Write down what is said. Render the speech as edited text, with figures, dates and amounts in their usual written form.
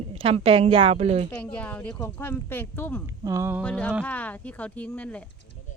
ทำแปลงยาวไปเลย แปลงยาวเดี๋ยวของค่อยมันแปลงตุ้ม อ๋อ ค่อยเหลือเอาผ้าที่เขาทิ้งนั่นแหละ